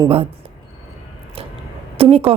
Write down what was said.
তুমি।